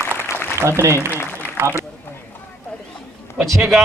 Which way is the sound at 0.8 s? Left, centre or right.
Right.